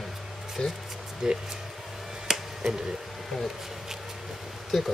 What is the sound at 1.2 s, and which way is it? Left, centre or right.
Speech, centre.